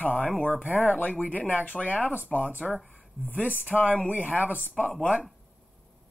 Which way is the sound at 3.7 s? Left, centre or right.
Left.